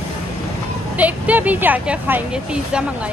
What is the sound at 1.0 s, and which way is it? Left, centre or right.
Speech, centre.